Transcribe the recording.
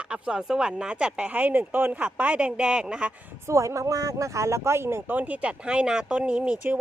อับสรสวรรค์นะจัดไปให้1ต้นค่ะ ป้ายแดงๆนะคะ สวยมากๆนะคะ แล้วก็อีกหนึ่งต้นที่จัดให้นะต้นนี้มีชื่อ